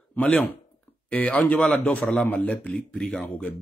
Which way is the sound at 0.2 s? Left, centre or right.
Left.